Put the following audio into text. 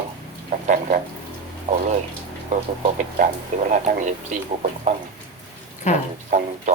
จั่งซั้นก็เอาเลย เพื่อบ่เป็นการเสียเวลาทาง FC ผู้เพิ่นฟัง ค่ะ ฟังจ